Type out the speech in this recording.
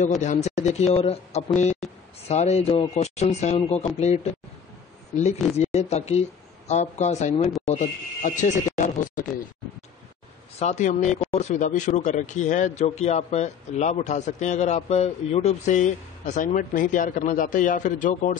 को ध्यान से देखिए और अपने सारे जो क्वेश्चंस हैं उनको कंप्लीट लिख लीजिए ताकि आपका असाइनमेंट बहुत अच्छे से तैयार हो सके। साथ ही हमने एक और सुविधा भी शुरू कर रखी है जो कि आप लाभ उठा सकते हैं। अगर आप YouTube से असाइनमेंट नहीं तैयार करना चाहते या फिर जो कोड।